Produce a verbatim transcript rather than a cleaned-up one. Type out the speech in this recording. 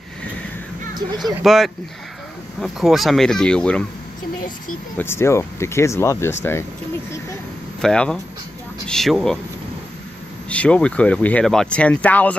Can we keep it? But, of course, I made a deal with them. Can we just keep it? But still, the kids love this thing. Can we keep it? Forever? Yeah. Sure. Sure we could if we had about ten thousand.